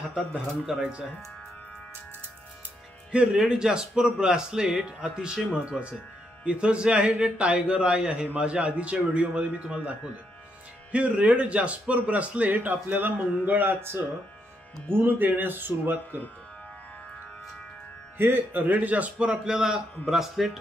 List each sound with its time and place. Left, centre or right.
3.1 s a man's voice: right
15.0 s a man's voice: right
18.1 s a man's voice: right; by 20.5 s centre